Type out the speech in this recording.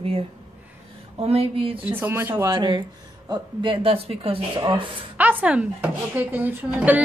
Beer. Or maybe it's just And so much water. Drink. Oh, yeah, that's because it's off. Awesome. Okay, can you turn it